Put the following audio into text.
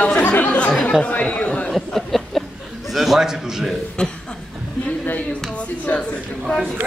Хватит уже. Не дают, всегда зажимают.